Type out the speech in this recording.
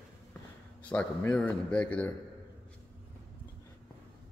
It's like a mirror in the back of there.